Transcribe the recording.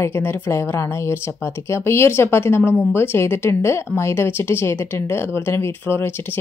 കഴിക്കുന്ന ഒരു ഫ്ലേവറാണ് ഈ ഒരു ചപ്പാത്തിക്ക്. അപ്പോൾ ഈ ഒരു ചപ്പാത്തി നമ്മൾ മുമ്പ് ചെയ്തിട്ടുണ്ട്, മൈദ വെച്ചിട്ട് ചെയ്തിട്ടുണ്ട്, അതുപോലെ തന്നെ വീറ്റ് ഫ്ലോർ വെച്ചിട്ട്.